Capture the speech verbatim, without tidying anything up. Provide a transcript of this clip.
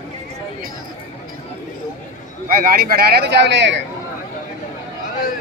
भाई गाड़ी बढ़ा रहा है तो चाय ले जाएगा।